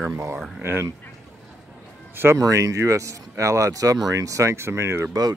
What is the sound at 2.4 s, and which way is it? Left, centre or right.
Speech, right.